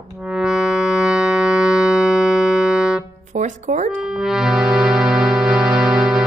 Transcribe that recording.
Fourth chord.